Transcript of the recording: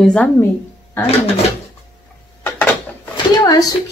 Amei, amei. E eu acho